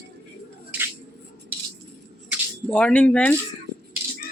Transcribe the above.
Morning friends.